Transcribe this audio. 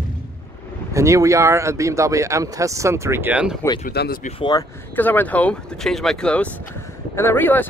And here we are at BMW M Test Center again. Wait, we've done this before, because I went home to change my clothes and I realized